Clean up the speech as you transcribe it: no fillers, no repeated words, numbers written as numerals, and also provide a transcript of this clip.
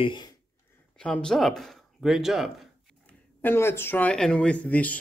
Thumbs up. Great job. And let's try and with this